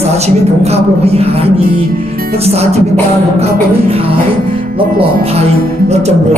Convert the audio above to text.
ษาชีวิตของข้าพระองค์ให้หายดีรักษาจิตวิญญาณของข้าพระองค์ให้หายและปลอดภัยและจำเริญ